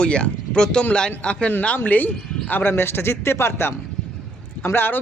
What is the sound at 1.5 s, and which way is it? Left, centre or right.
Speech, left.